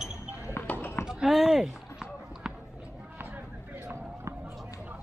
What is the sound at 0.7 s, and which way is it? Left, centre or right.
Clip-clop, left.